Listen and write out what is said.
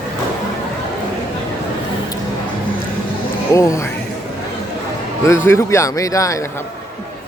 โอ้ย เราซื้อทุกอย่างไม่ได้นะครับ